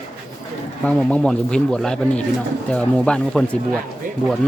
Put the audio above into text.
บางหม่องบางบ่อนก็บ่เห็นบวชหลายปานนี้พี่น้อง แต่ว่าหมู่บ้านของเพิ่นสิบวช บวช